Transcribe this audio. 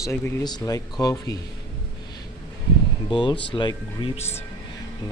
I will use like coffee bowls, like grips.